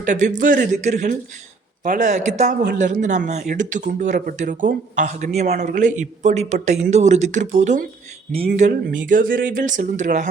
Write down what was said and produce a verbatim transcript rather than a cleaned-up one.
வெவ்வேறு திக்ர்கள் பல கித்தாபுகள்ல இருந்து நாம் எடுத்து கொண்டு வரப்பட்டிருக்கோம். ஆக கண்ணியமானவர்களே, இப்படிப்பட்ட இந்த ஒரு திக்ர் போதும் நீங்கள் மிக விரைவில் செல்வந்தர்களாக.